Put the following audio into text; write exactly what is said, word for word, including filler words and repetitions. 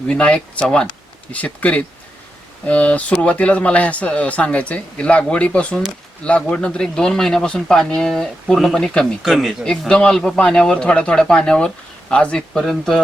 विनायक चव्हाण हे शेतकरी आहेत. अं, सुरुवातीलाच मला ह्या स- सांगायचंय की लागवडीपासून, लागवडनंतर एक दोन महिन्यापासून पाणी पूर्णपणे कमी, कमी. एकदम अल्प पाण्यावर, थोड्या थोड्या पाण्यावर आज इथपर्यंत.